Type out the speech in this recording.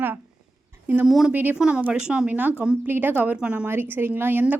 இந்த 3 பிடிஎஃப்பும் நம்ம படிச்சிட்டோம் அப்படின்னா கம்ப்ளீட்டாக கவர் பண்ண மாதிரி, சரிங்களா? எந்த